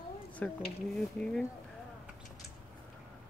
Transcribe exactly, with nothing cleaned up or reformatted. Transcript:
Circled view here.